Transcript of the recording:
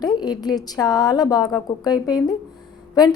ఇడ్లీ చాలా బాగా కుక్ అయిపోయింది. వెంటనే.